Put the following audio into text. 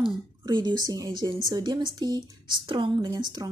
Reducing agent. So dia mesti strong dengan strong.